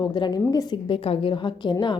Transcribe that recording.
ಹೋಗ್ದಿರ ನಿಮಗೆ ಸಿಗಬೇಕಾಗಿರೋ ಅಕ್ಕಿಯನ್ನು.